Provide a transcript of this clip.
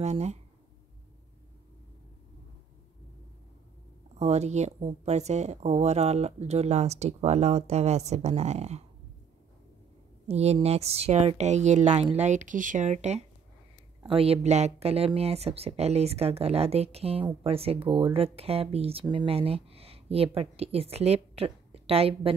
मैंने। और ये ऊपर से ओवरऑल जो लास्टिक वाला होता है वैसे बनाया है। ये नेक्स्ट शर्ट है, ये लाइमलाइट की शर्ट है और ये ब्लैक कलर में है। सबसे पहले इसका गला देखें, ऊपर से गोल रखा है, बीच में मैंने ये पट्टी स्लिप टाइप बना।